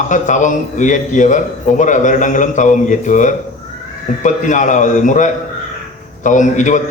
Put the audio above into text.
தவம் இயற்றியவர். ஒவ்வொரு வருடங்களும் தவம் இயற்றுவர். 34வது முறை தவம்.